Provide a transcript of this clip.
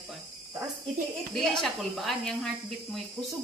Taas 88. Dili siya kulbaan, yang heartbeat mo kusog.